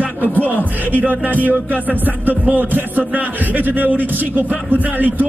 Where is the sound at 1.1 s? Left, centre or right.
Right.